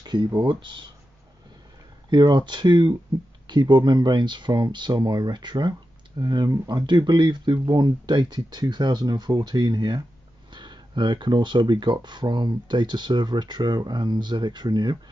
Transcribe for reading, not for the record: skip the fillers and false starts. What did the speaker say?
Keyboards. Here are two keyboard membranes from Sellmyretro. I do believe the one dated 2014 here can also be got from DataServe Retro and ZX Renew.